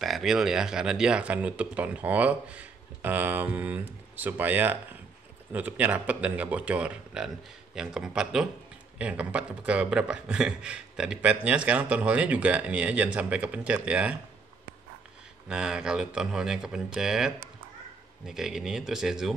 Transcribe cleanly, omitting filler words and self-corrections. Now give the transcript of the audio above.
Steril ya, karena dia akan nutup townhole supaya nutupnya rapet dan nggak bocor. Dan yang keempat tuh, yang keempat ke berapa? Tadi padnya, sekarang townhole-nya juga ini ya, jangan sampai kepencet ya. Nah, kalau townhole-nya kepencet, ini kayak gini, terus saya zoom.